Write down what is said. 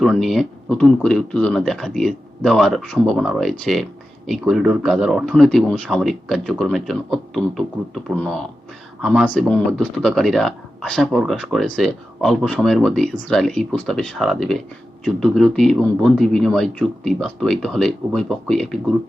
নিয়ে নতুন করে উত্তেজনা দেখা দিয়ে দেওয়ার সম্ভাবনা রয়েছে। এই করিডোর গাজার অর্থনৈতিক এবং সামরিক কার্যক্রমের জন্য অত্যন্ত গুরুত্বপূর্ণ। হামাস এবং মধ্যস্থতাকারীরা আশা প্রকাশ করেছে, অল্প সময়ের মধ্যে ইসরায়েল এই প্রস্তাবে সাড়া দেবে। যুদ্ধবিরতি এবং বন্দি বিনিময় চুক্তি বাস্তবায়িত হলে উভয় পক্ষই একটি গুরুত্ব।